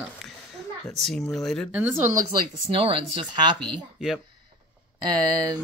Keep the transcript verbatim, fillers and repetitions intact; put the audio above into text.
That seem related. And this one looks like the Snorunt's just happy. Yep. And.